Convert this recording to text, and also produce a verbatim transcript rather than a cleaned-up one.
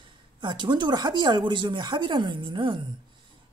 아, 기본적으로 합의 알고리즘의 합의라는 의미는